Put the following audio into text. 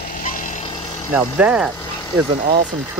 Now that is an awesome